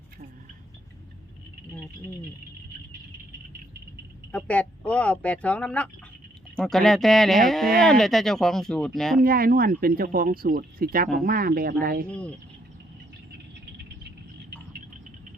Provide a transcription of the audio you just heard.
ค่ะ บาดนี้เอา 8 โอ้ เอา 82 นำเนาะ มันก็แล้วแต่แหละ แล้วแต่เจ้าของสูตรเนี่ย คุณยายนวลเป็นเจ้าของสูตร สิจับออกมาแบบใด บาดนี้